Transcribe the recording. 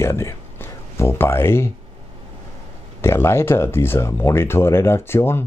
Gerne. Wobei der Leiter dieser Monitorredaktion,